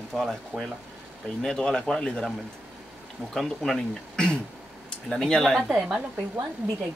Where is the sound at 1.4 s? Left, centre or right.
Centre.